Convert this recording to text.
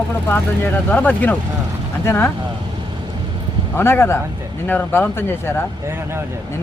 ఒకడు ప్రార్థన చేయడం ద్వారా బతికినావు, అంతేనా? అవునా కదా? అంతే. నిన్న ఎవరైనా బలవంతం చేశారా? నిన్ను?